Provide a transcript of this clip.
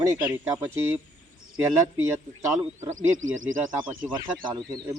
કરી ત્યાં પછી પહેલાં જ પિયત ચાલુ, બે પિયત લીધા, ત્યાં પછી વરસાદ ચાલુ થયો. એ.